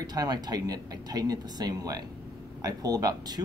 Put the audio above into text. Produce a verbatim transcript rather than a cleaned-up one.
Every time I tighten it, I tighten it the same way. I pull about two.